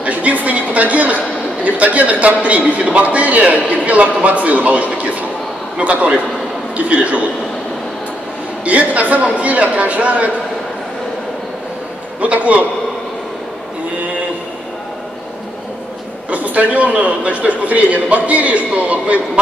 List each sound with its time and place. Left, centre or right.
0.0 s a man's voice: right
8.6 s a man's voice: right
12.2 s a man's voice: right
16.3 s a man's voice: right